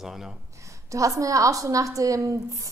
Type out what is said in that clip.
Sein, ja. Du hast mir ja auch schon nach dem